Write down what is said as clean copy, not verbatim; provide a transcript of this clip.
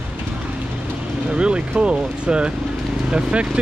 They're really cool. It's a effective.